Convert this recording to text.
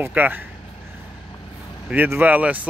Відвели.